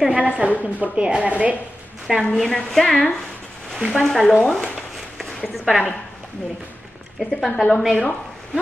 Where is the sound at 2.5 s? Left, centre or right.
Centre.